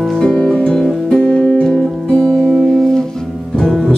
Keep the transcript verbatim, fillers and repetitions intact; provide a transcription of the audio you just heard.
보고.